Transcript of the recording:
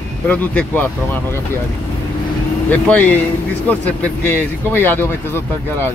Però tutti e quattro mi hanno cambiati. E poi il discorso è perché siccome io la devo mettere sotto al garage.